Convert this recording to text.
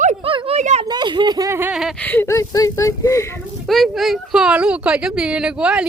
โอ้ย โอ้ย ย่านเด้ เฮ้ย เฮ้ย เฮ้ย เฮ้ย เฮ้ย ห่อลูกข่อยจะดีเลยกว่า